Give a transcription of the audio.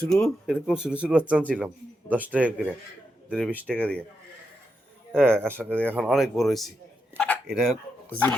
শুরু এরকম ছোটো ছোটো বাচ্চা আনছিলাম 10 টাকা করে, 20 টাকা দিয়ে। হ্যাঁ, আশা করি এখন অনেক বড় হয়েছে। এটা।